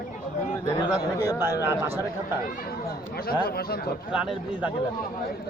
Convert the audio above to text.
বেড়িবাঁধ থেকে বাসারের খাতা, হ্যাঁ, প্রাণের ব্রিজ আগে লেখো।